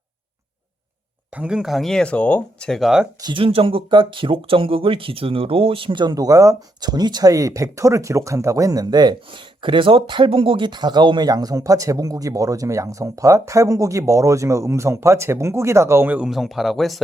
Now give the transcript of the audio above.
방금 강의에서 제가 기준전극과 기록전극을 기준으로 심전도가 전위 차이 벡터를 기록한다고 했는데, 그래서 탈분극이 다가오면 양성파, 재분극이 멀어지면 양성파, 탈분극이 멀어지면 음성파, 재분극이 다가오면 음성파라고 했어요.